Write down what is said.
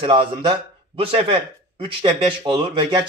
Lazımdı. Bu sefer 3'te 5 olur ve gerçekten.